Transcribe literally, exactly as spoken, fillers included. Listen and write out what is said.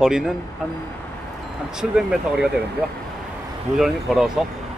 거리는 한, 한 칠백 미터 거리가 되는데요. 부지런히 걸어서.